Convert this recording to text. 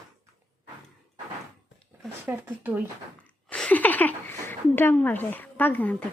Expert tu tui. Dang mare, bag ngan te.